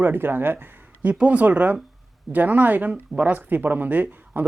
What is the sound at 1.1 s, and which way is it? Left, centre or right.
Speech, right.